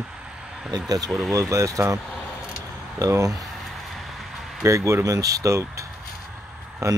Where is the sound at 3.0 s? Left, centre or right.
Right.